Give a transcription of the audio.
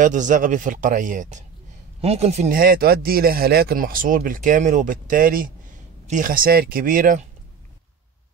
الزغبي في القرعيات. ممكن في النهاية تؤدي إلى هلاك المحصول بالكامل، وبالتالي في خسائر كبيرة.